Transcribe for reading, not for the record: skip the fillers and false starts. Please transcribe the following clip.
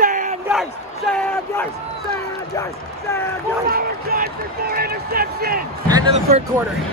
Sanders! Sanders! Sanders! Sanders! 4 times for 4 interceptions! End of the third quarter.